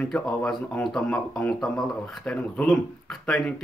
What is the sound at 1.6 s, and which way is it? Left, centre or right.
Speech, centre.